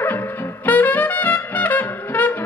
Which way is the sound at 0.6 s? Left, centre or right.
Left.